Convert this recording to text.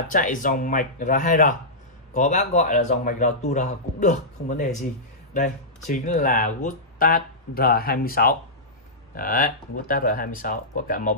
Chạy dòng mạch R2R, có bác gọi là dòng mạch R2R cũng được, không vấn đề gì. Đây chính là Gustard R26. Đấy, Gustard R26 có cả màu.